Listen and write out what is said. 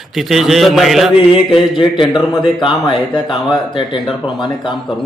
तिथे जे महिला आमचं कर्तव्य एक आहे, जे टेंडरमध्ये काम आहे त्या टेंडरप्रमाणे काम करून.